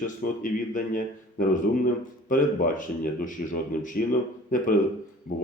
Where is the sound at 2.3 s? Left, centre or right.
Left.